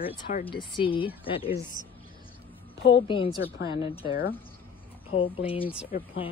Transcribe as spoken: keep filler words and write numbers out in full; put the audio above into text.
It's hard to see. That is, pole beans are planted there. Pole beans are planted.